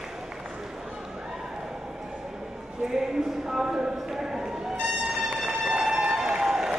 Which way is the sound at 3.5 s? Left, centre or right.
Centre.